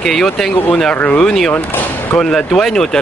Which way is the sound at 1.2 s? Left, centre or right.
Centre.